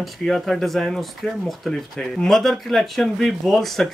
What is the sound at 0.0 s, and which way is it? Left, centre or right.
Speech, centre.